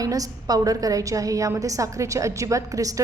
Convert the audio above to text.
फाईनच powder करायची आहे. यामध्ये साखरेचे अजिबात क्रिस्टल.